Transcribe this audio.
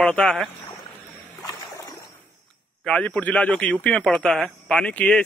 पड़ता है, गाजीपुर जिला जो कि यूपी में पड़ता है। पानी की ये।